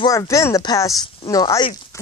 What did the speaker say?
Where I've been the past, no, I.